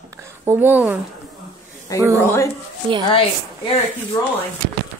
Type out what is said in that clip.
We're rolling. Are you rolling? Yeah. All right, Eric, he's rolling.